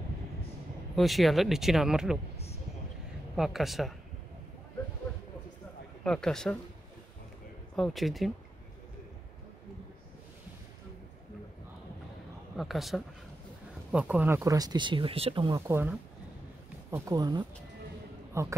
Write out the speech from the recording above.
Hooshiyaa la dhejinaa mar dhow. Waa kaasaa, waa kaasaa, waa ujeedin, waa kaasa, waa kuwana kuraastiisii, wixiisa dhan waa kuwana, waa kuwana, waa.